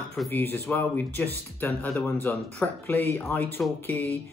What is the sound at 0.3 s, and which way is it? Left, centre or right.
Speech, left.